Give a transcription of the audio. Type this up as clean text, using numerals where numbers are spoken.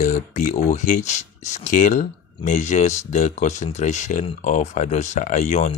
The pOH scale measures the concentration of hydroxide ion.